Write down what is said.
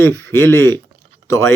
ফেলে।